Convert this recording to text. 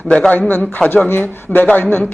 내가 있는 가정이, 내가 있는